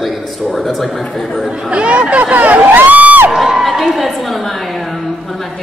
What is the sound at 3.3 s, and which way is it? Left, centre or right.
Crowd, centre.